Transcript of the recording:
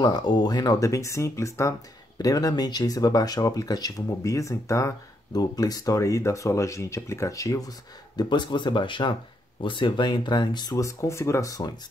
Lá, o Reinaldo, é bem simples, tá? Primeiramente aí você vai baixar o aplicativo Mobizen, tá? Do Play Store aí, da sua lojinha de aplicativos. Depois que você baixar, você vai entrar em suas configurações.